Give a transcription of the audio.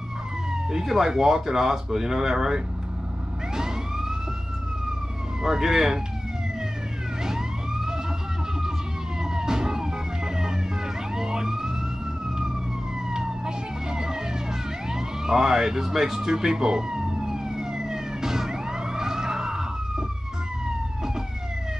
You could like walk to the hospital, you know that, right? All right, get in. All right, this makes two people.